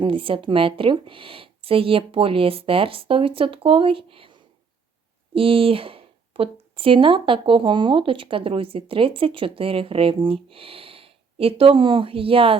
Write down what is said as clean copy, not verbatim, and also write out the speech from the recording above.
Метрів. Це є поліестер 100%. І ціна такого моточка, друзі, 34 гривні. І тому я